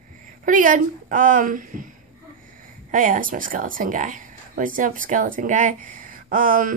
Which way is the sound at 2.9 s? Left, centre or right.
Right.